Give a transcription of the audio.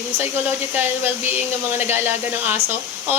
Yung psychological well-being ng mga nag-aalaga ng aso. O.